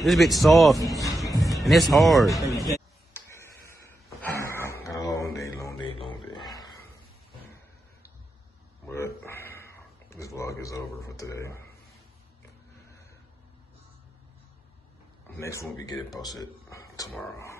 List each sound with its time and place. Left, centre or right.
0.0 s a man's voice: centre
1.0 s music: centre
2.7 s a sound: centre
6.5 s grunt: centre
8.8 s a sound: centre
15.3 s speech: centre